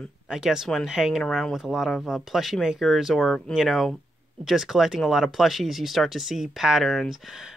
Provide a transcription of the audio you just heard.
I guess when hanging around with a lot of plushie makers or, you know, just collecting a lot of plushies, you start to see patterns.